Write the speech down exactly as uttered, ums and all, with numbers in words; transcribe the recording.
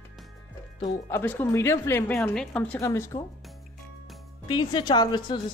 तो अब इसको मीडियम फ्लेम पे हमने कम से कम इसको तीन से चार विस्टल्स।